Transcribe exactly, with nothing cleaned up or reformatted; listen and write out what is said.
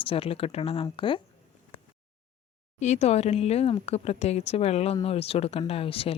ടെക്സ്ചറിൽ കിട്ടണം നമുക്ക്. ഈ തോരനിൽ നമുക്ക് പ്രത്യേകിച്ച് വെള്ളമൊന്നും ഒഴിച്ചു കൊടുക്കേണ്ട ആവശ്യമില്ല.